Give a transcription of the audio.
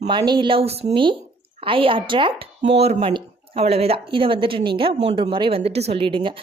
Money loves me, I attract more money. அவ்வளவே தான். இதை வந்துட்டு நீங்கள் 3 முறை வந்துட்டு சொல்லிவிடுங்க.